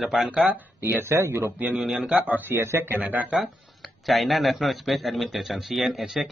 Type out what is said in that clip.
Japan का, ESA European union का और CSA Canada का। China national space administration CNSA।